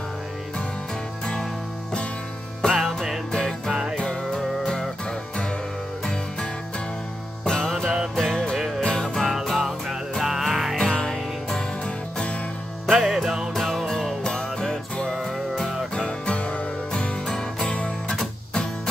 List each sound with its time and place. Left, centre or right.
1.2 s music: centre
2.6 s music: centre
3.3 s music: centre
7.4 s music: centre
8.5 s music: centre
8.8 s music: centre
9.2 s music: centre
10.8 s music: centre
13.0 s music: centre
15.9 s music: centre